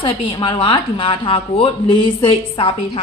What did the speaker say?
ဆွဲပြီးရင် အမတို့က ဒီမှာ ဒါကို လေးစိတ်စားပေးထား။